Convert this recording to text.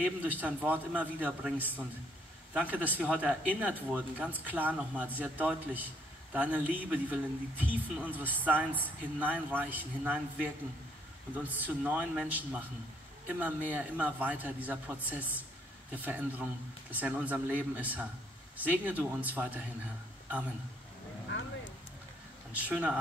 Leben durch dein Wort immer wieder bringst. Und danke, dass wir heute erinnert wurden, ganz klar nochmal, sehr deutlich, deine Liebe, die will in die Tiefen unseres Seins hineinreichen, hineinwirken und uns zu neuen Menschen machen. Immer mehr, immer weiter dieser Prozess der Veränderung, dass er in unserem Leben ist, Herr. Segne du uns weiterhin, Herr. Amen. Amen. Ein schöner